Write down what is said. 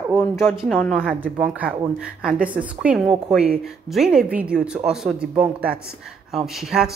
Own Georgina Onuoha debunk her own, and this is Queen Nwokoye doing a video to also debunk that she has.